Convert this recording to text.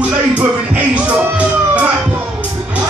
Labour in Asia. And I.